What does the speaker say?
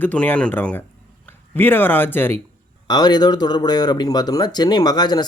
துணையாக நின்றவங்க. வீரவராச்சாரி அவர் எதோடு தொடர்புடையவர் அப்படின்னு பார்த்தோம்னா சென்னை மகாஜன